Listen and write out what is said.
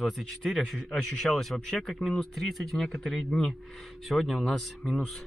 24, ощущалось вообще как минус 30 в некоторые дни. Сегодня у нас минус